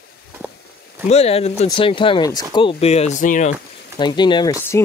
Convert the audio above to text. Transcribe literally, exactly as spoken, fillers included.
But at the same time, it's cool because, you know, like, they never seen.